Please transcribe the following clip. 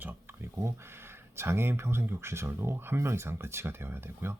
그리고 장애인 평생교육시설도 1명 이상 배치가 되어야 되고요.